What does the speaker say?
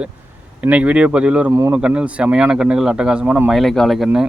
இன்றைக்கி வீடியோ பதிவில் ஒரு 3 கன்று செமையான கன்றுகள், அட்டகாசமான மயிலை காளை கன்று.